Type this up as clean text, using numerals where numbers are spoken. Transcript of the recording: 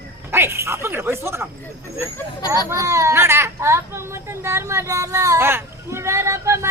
ஏய், அப்பங்கிட்ட போய் சூத்த காமி. என்னடா? அப்ப மட்டும் தரமாட்டார்ல. ஆ. நீ வேற அப்பா.